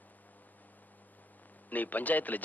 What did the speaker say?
நீ பஞ்சாயத்துல.